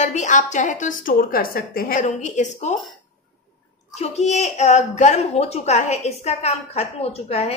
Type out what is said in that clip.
भी आप चाहे तो स्टोर कर सकते हैं। करूंगी इसको क्योंकि ये गर्म हो चुका है, इसका काम खत्म हो चुका है।